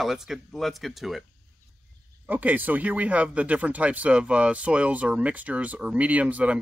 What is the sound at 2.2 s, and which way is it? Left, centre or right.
Speech, right.